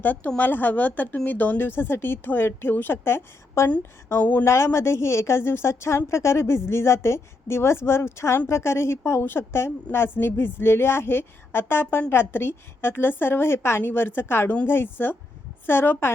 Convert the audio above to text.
तुम्हाला हवं तर तुम्ही 2 दिवसासाठी ठेवू शकताय, पण उन्हाळ्यामध्ये ही एकाच दिवसात छान प्रकारे भिजली जाते. दिवसभर छान प्रकारे ही पाहू शकताय नाचणी भिजलेली आहे. आता आपण रात्री यातलं सर्व हे पाणी वरचं काढून घ्यायचं. सर्व पाणी.